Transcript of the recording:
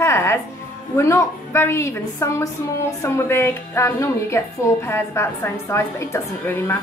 Pears were not very even. Some were small, some were big. Normally you get 4 pears about the same size, but it doesn't really matter.